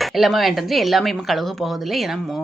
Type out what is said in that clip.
எல்லாமே வாங்கிட்டு வந்து எல்லாமே இப்போ கழுவ போவதில்லை. ஏன்னா.